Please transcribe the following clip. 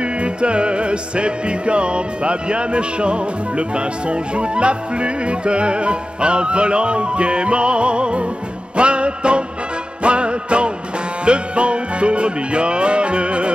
C'est piquant, pas bien méchant, le pinson joue de la flûte en volant gaiement. Printemps, printemps, le vent tourbillonne.